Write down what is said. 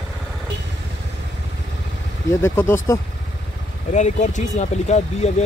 ये देखो दोस्तों। अरे यार एक और चीज़ यहाँ पे लिखा है, बी अवेयर।